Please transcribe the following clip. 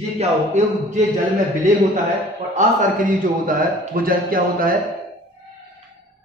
ये क्या हो, ये जल में विलेय होता है, और अशर्करीय जो होता है वो जल क्या होता है?